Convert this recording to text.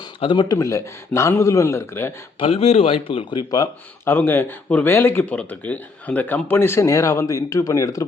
அது மட்டும் இல்லை, நான் முதல்வனில் இருக்கிற பல்வேறு வாய்ப்புகள், குறிப்பாக அவங்க ஒரு வேலைக்கு போகிறதுக்கு அந்த கம்பெனிஸே நேராக வந்து இன்டர்வியூ பண்ணி எடுத்துகிட்டு.